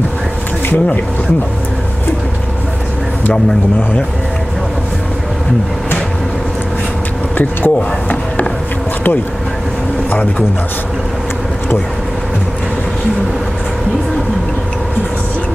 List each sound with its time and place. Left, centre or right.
7.3 s speech: left